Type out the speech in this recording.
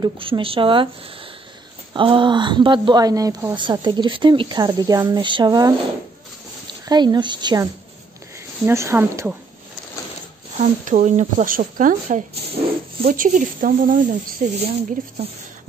Рукуш мешава. Баъд бо айнаи полосатый гирифтем, и кардиган мешава. Хай, инош чиян? Инош ҳамто ино плащёвка. Хай, бо чӣ гирифтам? Бо намедонам, чизе дигаам гирифтам.